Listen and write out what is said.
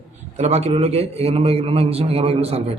তাহলে বাকি রইল কে? এখানে বাকি রইল ম্যাগনেসিয়াম, এখানে বাকি রইল সালফেট।